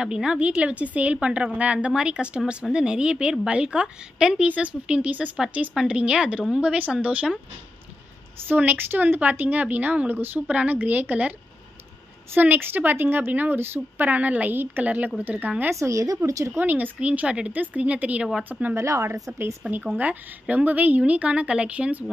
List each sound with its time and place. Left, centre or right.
0.0 s a woman's voice: centre
4.5 s a woman's voice: right
8.5 s a woman's voice: right
12.4 s speech: right
15.8 s speech: right
16.5 s a woman's voice: right
18.8 s speech: right
19.6 s a woman's voice: centre
20.0 s a woman's voice: right